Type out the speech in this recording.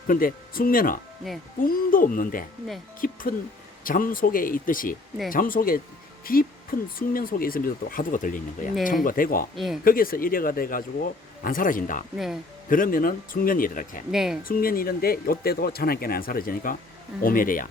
근데 숙면은 꿈도 없는데 깊은 잠 속에 있듯이 잠 속에 깊은 숙면 속에 있으면서 또 화두가 들려 있는 거야. 참고가 되고 거기에서 일여가 돼가지고 안 사라진다. 그러면은 숙면이 이렇게. 숙면이 이런데 요때도 자나깨는 안 사라지니까 오멸이야.